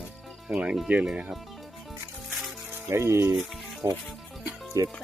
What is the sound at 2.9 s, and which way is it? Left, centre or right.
Speech, right.